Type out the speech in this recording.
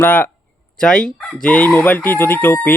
আমরা চাই যে এই মোবাইলটি যদি কেউ পেয়ে।